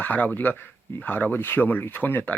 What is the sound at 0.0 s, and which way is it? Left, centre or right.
Speech, left.